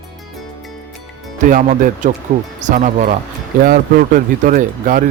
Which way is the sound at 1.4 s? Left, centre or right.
Right.